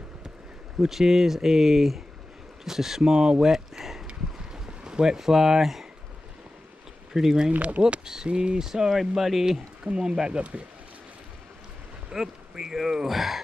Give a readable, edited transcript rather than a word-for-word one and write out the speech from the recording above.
which is just a small wet fly. Pretty rainbow. Whoopsie, sorry buddy. Come on back up here. Up we go.